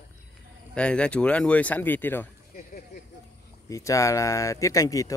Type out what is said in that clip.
Đây, gia chủ đã nuôi sẵn vịt đi rồi. Thì chờ là tiết canh vịt thôi.